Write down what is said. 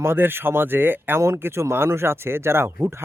আমাদের সমাজে এমন কিছু মানুষ আছে যারা হুট।